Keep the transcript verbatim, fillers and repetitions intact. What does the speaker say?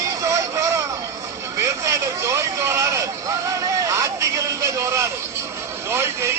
തീർച്ചയായിട്ടും ജോയ് ജോറാണ്, ആറ്റിങ്ങലിന്റെ ജോറാണ്. ജോയ്.